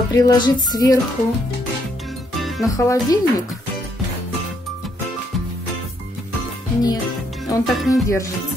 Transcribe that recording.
Приложить сверху на холодильник? Нет, он так не держится.